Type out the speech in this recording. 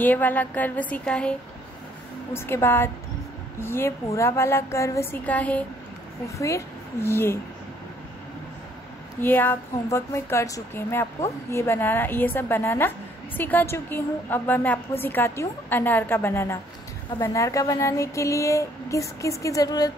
ये वाला कर्व सीखा है, उसके बाद ये पूरा वाला कर्व सीखा है, और फिर ये आप होमवर्क में कर चुके हैं। मैं आपको ये सब बनाना सिखा चुकी हूँ। अब मैं आपको सिखाती हूँ अनार का बनाना। अब अनार का बनाने के लिए किस किस की ज़रूरत